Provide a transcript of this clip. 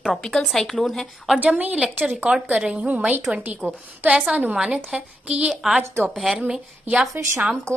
Tropical cyclone है और जब मैं ये लेक्चर रिकॉर्ड कर रही हूँ मई 20 को, तो ऐसा अनुमानित है कि ये आज दोपहर में या फिर शाम को।